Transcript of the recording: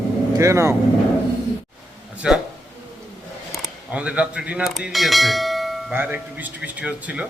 খেয়ে নাও। আচ্ছা, আমাদের রাত্রে ডিনার দিয়ে দিয়েছে। বাইরে একটু বৃষ্টি বৃষ্টি হচ্ছিল।